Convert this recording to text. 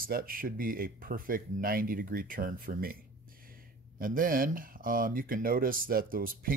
That should be a perfect 90-degree turn for me. And then you can notice that those pink